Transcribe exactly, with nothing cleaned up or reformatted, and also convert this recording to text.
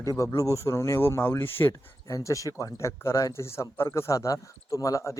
बबलू भाऊ सोनवणे व माऊली शेठ यांच्याशी कॉन्टॅक्ट करा, यांच्याशी संपर्क साधा. तुम्हाला अधिक.